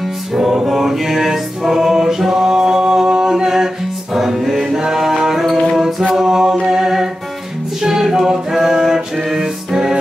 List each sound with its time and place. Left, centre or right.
0.4 s music: centre
6.1 s mantra: centre
6.7 s music: centre